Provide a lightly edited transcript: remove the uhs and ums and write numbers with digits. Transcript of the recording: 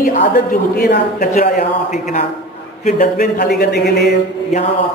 आदत जो होती है ना, कचरा यहाँ वहाँ फेंकना, फिर डस्टबिन खाली करने के लिए यहाँ वहाँ।